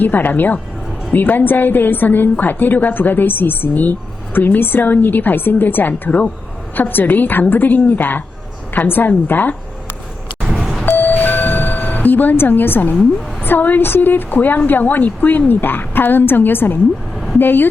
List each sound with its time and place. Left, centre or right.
0.0 s a woman's voice: left
6.7 s a woman's voice: left
10.4 s beep: centre
10.8 s doorbell: left
13.4 s a woman's voice: left